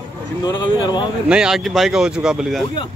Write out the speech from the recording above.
इन दोनों का भी करवाओ। नहीं, आकिब भाई का हो चुका बलिदान।